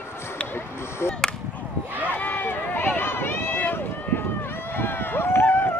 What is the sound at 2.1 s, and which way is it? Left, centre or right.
Run, left.